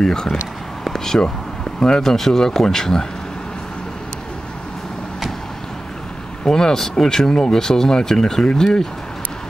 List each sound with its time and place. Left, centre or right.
0.0 s speech: centre
0.8 s a sound: centre
1.2 s speech: centre
2.0 s speech: centre
6.4 s speech: centre